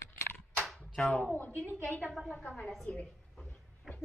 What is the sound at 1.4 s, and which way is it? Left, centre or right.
A woman's voice, left.